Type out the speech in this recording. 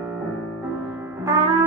(no speech)